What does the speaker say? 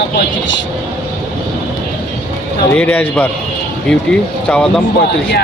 3500। Red অ্যাশবার beauty, চাওয়া দাম 35।